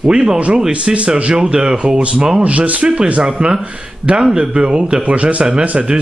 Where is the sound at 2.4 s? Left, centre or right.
Right.